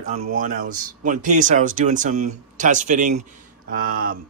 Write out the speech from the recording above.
On one piece, I was doing some test fitting.